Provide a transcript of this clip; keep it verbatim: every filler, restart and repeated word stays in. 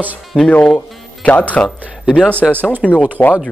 Numéro quatre, eh bien c'est la séance numéro trois du